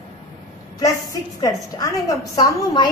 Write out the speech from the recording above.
+6 கிடச்சிட்டு. ஆனால் இங்கே சம்மு.